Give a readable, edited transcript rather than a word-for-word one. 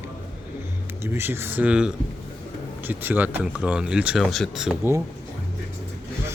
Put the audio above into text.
EV6 GT 같은 그런 일체형 시트고.